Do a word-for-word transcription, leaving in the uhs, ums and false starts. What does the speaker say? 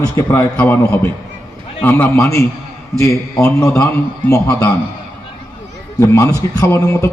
মানুষকে প্রায় খাওয়ানো হবে। আমরা মানি যে অন্নদান মহাদান, যে মানুষকে খাওয়ানোর মতো।